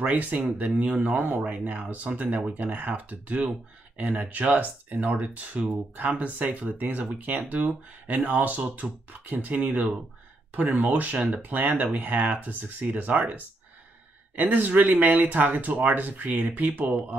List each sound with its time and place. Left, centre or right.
0.0 s speech: right